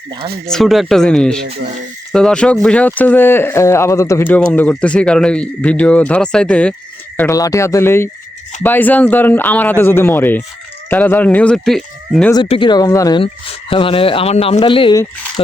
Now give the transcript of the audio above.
ছোট একটা জিনিস। তো দর্শক, বিষয় হচ্ছে যে আপাতত ভিডিও বন্ধ করতেছি, কারণ এই ভিডিও ধরার চাইতে একটা লাঠি হাতে নেই, বাই চান্স ধরেন আমার হাতে যদি মরে, তাহলে ধরেন নিউজ একটু কীরকম জানেন, মানে আমার নাম ডালি।